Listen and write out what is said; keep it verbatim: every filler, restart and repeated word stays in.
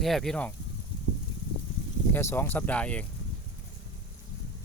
แท้พี่น้อง แค่สองสัปดาห์เอง